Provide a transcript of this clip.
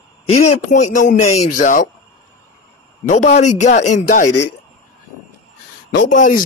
He didn't point no names out. Nobody got indicted. Nobody's